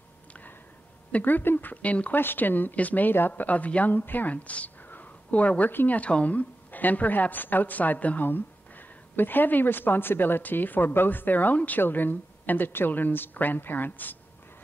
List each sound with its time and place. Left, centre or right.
0.3 s a sound: left
1.1 s speech: left
2.1 s a woman's voice: left